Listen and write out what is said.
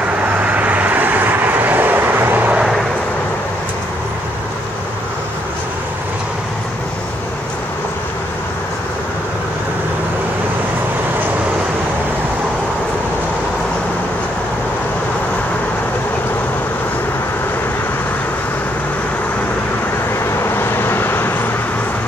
(no speech)